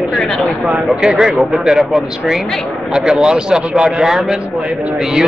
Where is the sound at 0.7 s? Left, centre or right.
Centre.